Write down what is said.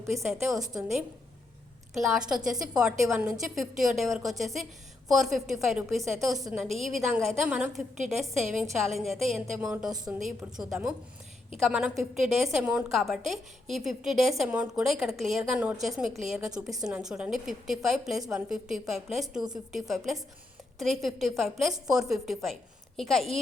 Rupees అయితే వస్తుంది. Last వచ్చేసి 41 నుంచి 50 డే వరకు వచ్చేసి 455 రూపీస్ అయితే వస్తుందండి. ఈ విధంగా అయితే మనం 50 days saving challenge అయితే ఎంత అమౌంట్ వస్తుంది ఇప్పుడు చూద్దాము. ఇక మనం 50 డేస్ అమౌంట్ కాబట్టి ఈ 50 డేస్ అమౌంట్ కూడా ఇక్కడ క్లియర్గా నోట్ చేసి మీకు క్లియర్గా చూపిస్తున్నాను చూడండి. 55 plus 155 plus 255 plus 355 plus 455. ఇక ఈ